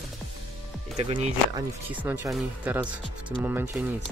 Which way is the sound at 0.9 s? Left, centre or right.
Centre.